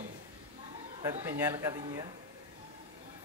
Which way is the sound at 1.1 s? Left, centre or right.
Centre.